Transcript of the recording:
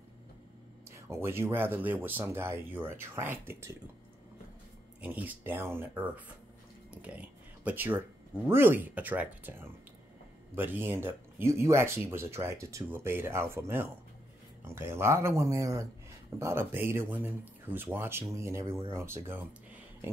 Or would you rather live with some guy you're attracted to and he's down to earth, okay? But you're really attracted to him, but he end up, you actually was attracted to a beta alpha male, okay? A lot of women are about a beta woman who's watching me and everywhere else to go. And